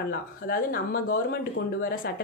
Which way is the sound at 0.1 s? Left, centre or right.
Left.